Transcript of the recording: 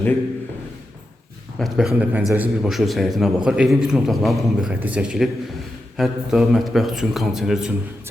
Mətbəxin də pəncərəsi birbaşa öz həyətinə baxır. Evin bütün otaqlarına kombi xətti çəkilib. Hətta mətbəx üçün, kondisioner üçün.